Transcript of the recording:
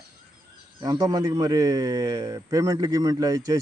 ఎంతోమందికి మరి పేమెంట్లు గిమెంట్లు అవి చేసి.